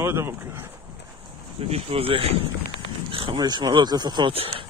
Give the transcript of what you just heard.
מאוד הבוקר. הרגיש פה זה 5 מעלות לפחות.